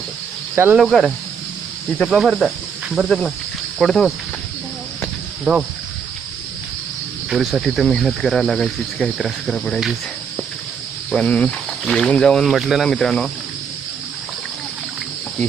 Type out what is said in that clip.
चाल लवकर. ही चपला भरत भर, चपला कुठे थोस धाव. पोरीसाठी तर मेहनत करायला लागायचीच, काही त्रास करा पडायचीच. पण येऊन जाऊन म्हटलं ना मित्रांनो की.